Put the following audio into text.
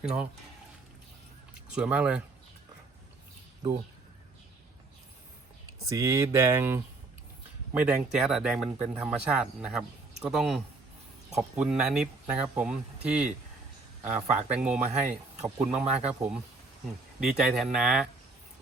พี่น้อง สวยมากเลย ดู สีแดง ไม่แดงแจ๊ดอะแดงมันเป็นธรรมชาตินะครับ ก็ต้อง ขอบคุณนานิดนะครับ ผมที่ ฝากแตงโมมาให้ขอบคุณมาก ๆ ครับผม ดีใจแทนน้า